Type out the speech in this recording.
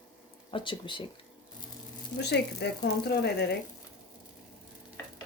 Açık bir şekilde. Bu şekilde kontrol ederek.